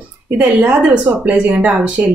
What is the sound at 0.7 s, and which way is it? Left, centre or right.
Speech, right.